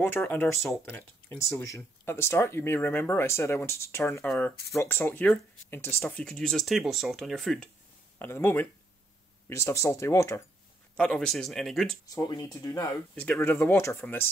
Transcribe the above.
Water and our salt in it, in solution. At the start, you may remember I said I wanted to turn our rock salt here into stuff you could use as table salt on your food. And at the moment, we just have salty water. That obviously isn't any good, so what we need to do now is get rid of the water from this.